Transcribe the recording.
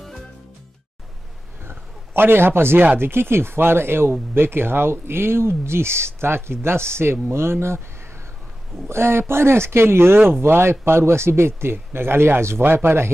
Olha aí, rapaziada, aqui quem fala é o Beckerhall e o destaque da semana parece que Elian vai para o SBT, né? Aliás, vai para a